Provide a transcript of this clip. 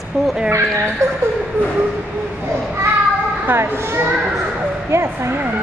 Pool area. Hi. Yes, I am.